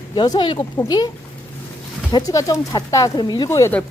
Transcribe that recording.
6, 7포기, 배추가 좀 작다 그러면 7, 8.